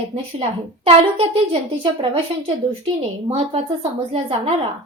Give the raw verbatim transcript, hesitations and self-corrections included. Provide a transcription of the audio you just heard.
प्रयत्नशील आहे. तालुक्यातील जनतेच्या प्रवाशांच्या दृष्टीने महत्वाचा समजला जाणारा.